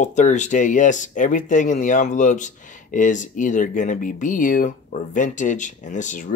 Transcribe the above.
Thursday. Yes, everything in the envelopes is either going to be BU or vintage, and this is